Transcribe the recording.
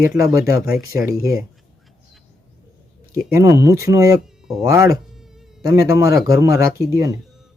એટલા બધા ભાગશાળી છે કે એનો મૂછનો એક વાળ તમે તમારા ઘરમાં રાખી દો ને.